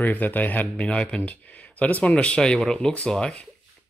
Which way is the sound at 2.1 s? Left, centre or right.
Centre.